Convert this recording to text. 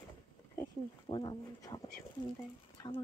3시 6분 안에 자고 싶은데 잠을.